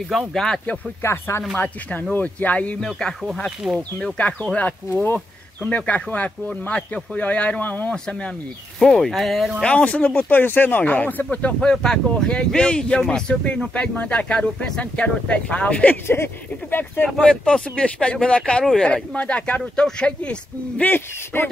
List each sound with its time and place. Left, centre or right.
0.1 s speech: centre
1.0 s speech: left
2.8 s speech: centre
3.6 s speech: centre
4.0 s speech: centre
9.6 s speech: centre
11.2 s speech: centre
17.2 s speech: centre